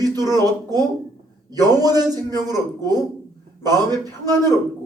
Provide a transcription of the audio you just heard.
그리스도를 얻고 영원한 생명을 얻고 마음의 평안을 얻고.